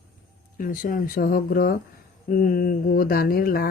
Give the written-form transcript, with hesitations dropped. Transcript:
সহস্র গোদানের লাভ।